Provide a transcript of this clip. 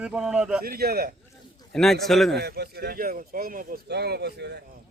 என்னாச்சு சொல்லுங்க.